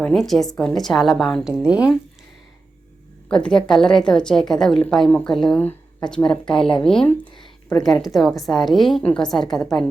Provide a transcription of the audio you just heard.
చేసుకోండి, చాలా బాగుంటుంది. కొద్దిగా కలర్ అయితే వచ్చాయి కదా ఉల్లిపాయ ముక్కలు, పచ్చిమిరపకాయలు అవి. ఇప్పుడు గరిటెతో ఒకసారి ఇంకోసారి కదపండి.